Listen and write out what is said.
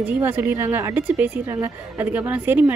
ஜீவா சொல்லிடுறாங்க, அடிச்சு பேசிடுறாங்க. அதுக்கப்புறம் சரி.